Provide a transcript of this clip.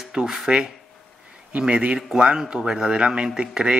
Tu fe y medir cuánto verdaderamente crees.